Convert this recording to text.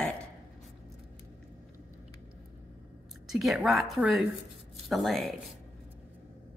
To get right through the leg.